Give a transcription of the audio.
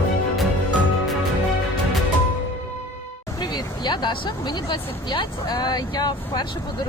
Привіт, я Даша, мені 25. Я вперше подорожую.